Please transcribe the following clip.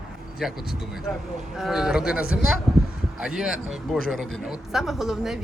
Як ви це думаєте? Ну, є родина земна, а є Божа родина. От Саме головне.